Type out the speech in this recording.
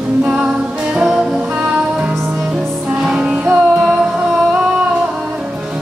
And I'll build a house inside your heart.